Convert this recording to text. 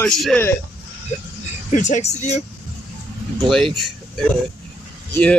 Shit. Who texted you? Blake. Yeah.